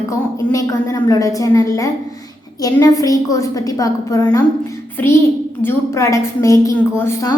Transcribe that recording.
இருக்கோம். இன்றைக்கி வந்து நம்மளோட சேனலில் என்ன ஃப்ரீ கோர்ஸ் பற்றி பார்க்க போகிறோன்னா, free jute products making course தான்.